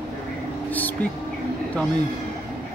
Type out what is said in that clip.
Speak, dummy.